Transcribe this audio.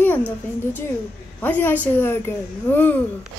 We have nothing to do. Why did I say that again?